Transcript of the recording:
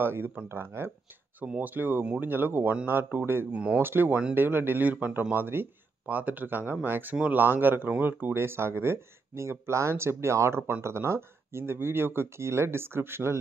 இது பண்ணுறாங்க. So mostly முடிஞ்ச அளவுக்கு 1 or 2 day, mostly 1 டேவில் delivery பண்ணுற மாதிரி பார்த்துட்ருக்காங்க. மேக்ஸிமம் லாங்காக இருக்கிறவங்களுக்கு 2 டேஸ் ஆகுது. நீங்கள் பிளான்ஸ் எப்படி ஆர்டர் பண்ணுறதுனா இந்த வீடியோவுக்கு கீழே டிஸ்கிரிப்ஷனில்.